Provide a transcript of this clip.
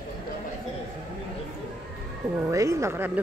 Como veis, las grandes.